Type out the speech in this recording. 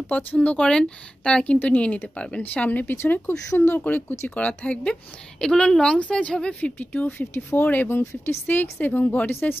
পছন্দ করেন তারা কিন্তু নিয়ে নিতে পারবেন। সামনে পিছনে খুব সুন্দর করে কুচি করা থাকবে। এগুলোর লং সাইজ হবে 52, 54 এবং 56 এবং বডি সাইজ।